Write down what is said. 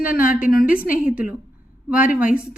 నాటి నుండి స్నేహితులు. వారి వయసుతో.